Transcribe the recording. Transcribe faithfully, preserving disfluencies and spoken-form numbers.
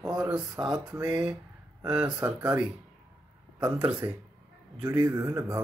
और साथ में सरकारी तंत्र से जुड़ी विभिन्न।